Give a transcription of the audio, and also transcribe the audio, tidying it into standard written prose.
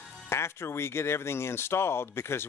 After we get everything installed, because